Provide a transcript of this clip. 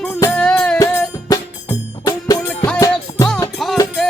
কুলে উম্মুল খায়ের।